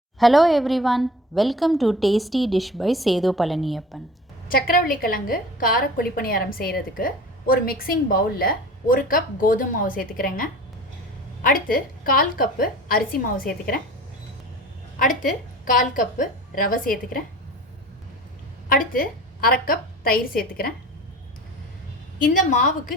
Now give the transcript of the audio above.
Hello everyone, welcome to Tasty Dish by Sethu Palaniappan. சக்கரவள்ளி கிழங்கு கார குழிப்பணியாரம் செய்கிறதுக்கு ஒரு மிக்சிங் பவுலில் 1 கப் கோதுமை மாவு சேர்த்துக்கிறேங்க. அடுத்து 1/4 கப்பு அரிசி மாவு சேர்த்துக்கிறேன். அடுத்து 1/4 கப்பு ரவை சேர்த்துக்கிறேன். அடுத்து 1/2 கப் தயிர் சேர்த்துக்கிறேன். இந்த மாவுக்கு